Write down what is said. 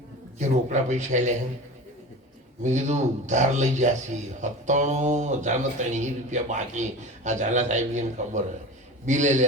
કે રોકડા પૈસા લે હે. મેં કીધું ઉધાર લઈ જશે, 97,003 રૂપિયા બાકી. આ ઝાલા સાહેબ એને ખબર હે, બિલે લે.